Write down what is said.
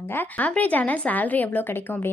ஆவரேஜான சேலரி எவ்வளோ கிடைக்கும் அப்படின்னு.